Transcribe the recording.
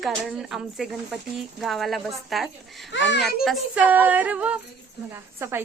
कारण आमचे गणपती गावाला बसतात आणि आता सर्व बघा सफाई.